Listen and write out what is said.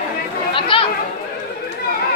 అక్క.